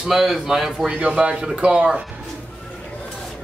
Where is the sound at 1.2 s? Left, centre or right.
Right.